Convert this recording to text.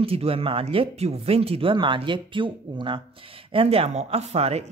22 maglie più 22 maglie più una e andiamo a fare